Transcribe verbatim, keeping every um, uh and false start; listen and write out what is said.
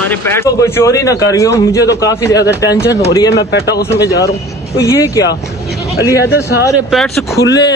हमारे पेट को कोई चोरी ना कर रही हो, मुझे तो काफी ज्यादा टेंशन हो रही है। मैं पेट हाउस में जा रहा हूँ तो ये क्या अली हैदर, सारे पेट्स खुले।